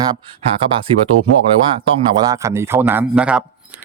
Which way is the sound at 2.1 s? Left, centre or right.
Centre.